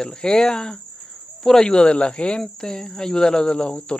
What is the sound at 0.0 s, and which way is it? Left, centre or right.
Speech, centre.